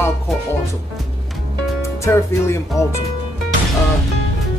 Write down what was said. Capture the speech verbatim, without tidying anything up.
Called Altum. Pterophyllum altum. Uh,